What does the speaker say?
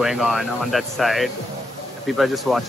Going on that side. People are just watching.